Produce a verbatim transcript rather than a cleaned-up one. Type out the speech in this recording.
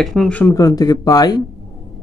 এক নং সমীকরণ থেকে পাই।